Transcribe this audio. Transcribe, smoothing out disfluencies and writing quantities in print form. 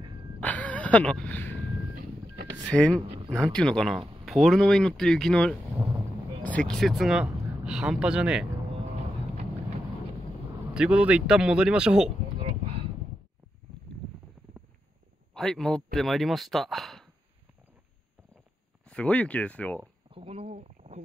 なんていうのかな、ポールの上に乗ってる雪の積雪が半端じゃねえ。ということで一旦戻りましょう。はい、戻ってまいりました。すごい雪ですよ。ここの。